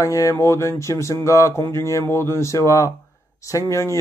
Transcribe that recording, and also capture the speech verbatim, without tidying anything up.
땅의 모든 짐승과 공중의 모든 새와 생명이.